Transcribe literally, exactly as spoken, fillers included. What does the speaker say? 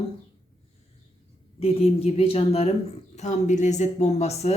Dediğim gibi canlarım, tam bir lezzet bombası.